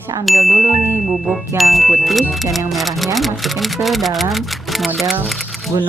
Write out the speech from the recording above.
Saya ambil dulu nih bubuk yang putih dan yang merahnya, masukin ke dalam model gunung.